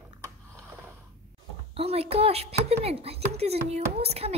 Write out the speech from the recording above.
Oh my gosh, Peppermint, I think there's a new horse coming.